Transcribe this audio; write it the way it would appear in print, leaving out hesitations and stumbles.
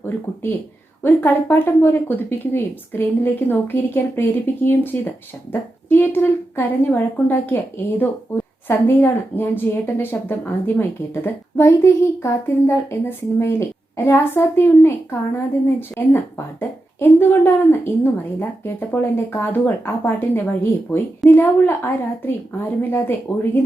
ഒരു കുട്ടിയെ ഒരു കളിപ്പാട്ടം പോലെ കൊതിപ്പിക്കുകയും സ്ക്രീനിലേക്ക് നോക്കിയിരിക്കാൻ പ്രേരിപ്പിക്കുകയും ചെയ്ത ശബ്ദം. തിയേറ്ററിൽ കരഞ്ഞു വഴക്കുണ്ടാക്കിയ ഏതോ ഒരു സന്ധ്യയിലാണ് ഞാൻ ജയേട്ടന്റെ ശബ്ദം ആദ്യമായി കേട്ടത്. വൈദേഹി കാത്തിരുന്നാൾ എന്ന സിനിമയിലെ രാസാത്തിയുന്നെ കാണാതെ എന്ന പാട്ട് എന്തുകൊണ്ടാണെന്ന് ഇന്നും അറിയില്ല. കേട്ടപ്പോൾ എന്റെ കാതുകൾ ആ പാട്ടിന്റെ വഴിയെ പോയി. നിലാവുള്ള ആ രാത്രിയും ആരുമില്ലാതെ ഒഴുകി.